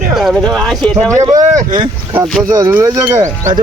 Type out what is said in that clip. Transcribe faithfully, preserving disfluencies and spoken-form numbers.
તમે તો આ શેતામાં ખાટલો છે, લઈ જો કે.